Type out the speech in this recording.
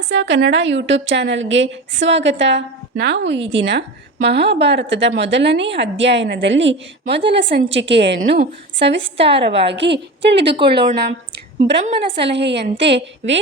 ಹೊಸ ಕನ್ನಡ ಯೂಟ್ಯೂಬ್ ಚಾನಲ್ಗೆ ಸ್ವಾಗತ. ನಾವು ಈ ದಿನ ಮಹಾಭಾರತದ ಮೊದಲನೇ ಅಧ್ಯಯನದಲ್ಲಿ ಮೊದಲ ಸಂಚಿಕೆಯನ್ನು ಸವಿಸ್ತಾರವಾಗಿ ತಿಳಿದುಕೊಳ್ಳೋಣ. ಬ್ರಹ್ಮನ ಸಲಹೆಯಂತೆ.